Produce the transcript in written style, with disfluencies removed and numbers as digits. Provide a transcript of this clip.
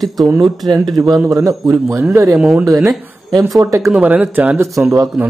92 രൂപ എന്ന് പറയുന്ന ഒരു നല്ലൊരു എമൗണ്ട് തന്നെ M4 tech എന്ന് പറയുന്ന ചാനൽ സ്വന്തമാക്കുന്നുണ്ട്.